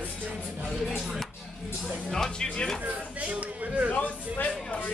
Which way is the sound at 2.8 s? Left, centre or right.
Right.